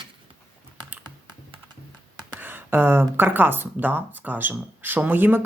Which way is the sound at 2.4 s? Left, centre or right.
Right.